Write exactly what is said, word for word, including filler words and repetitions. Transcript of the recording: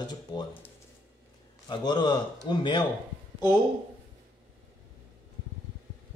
De pólen. Agora o mel ou